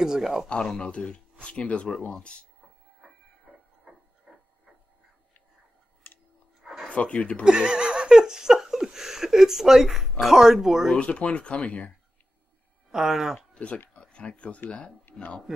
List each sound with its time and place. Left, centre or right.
0.0 s speech: centre
0.5 s speech: left
4.3 s printer: centre
6.9 s speech: left
7.4 s speech: right
11.0 s speech: left
12.9 s speech: centre
13.9 s a sound: left
15.1 s a sound: left